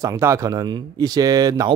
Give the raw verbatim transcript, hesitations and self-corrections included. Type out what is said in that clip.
长大可能一些脑。